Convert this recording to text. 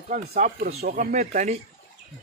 உட்காந்து சாப்பிட்ற சுகமே தனி.